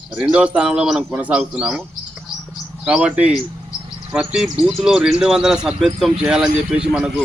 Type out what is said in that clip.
రెండవ స్థానంలో మనం కొనసాగుతున్నాము. కాబట్టి ప్రతి బూత్లో 200 సభ్యత్వం చేయాలని చెప్పేసి మనకు.